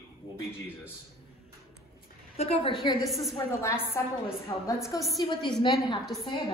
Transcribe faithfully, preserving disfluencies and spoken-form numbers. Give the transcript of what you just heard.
Will be Jesus. Look over here. This is where the Last Supper was held. Let's go see what these men have to say about it.